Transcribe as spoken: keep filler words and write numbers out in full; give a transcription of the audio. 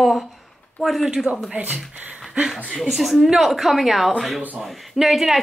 Oh, why did I do that on the bed? It's just not coming out. Your side. No, it didn't.